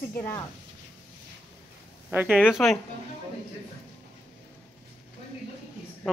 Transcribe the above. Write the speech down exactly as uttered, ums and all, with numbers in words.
To get out. Okay, this way. Well, how are they different? When we look at these.